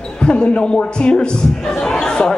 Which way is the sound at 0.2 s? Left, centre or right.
Centre.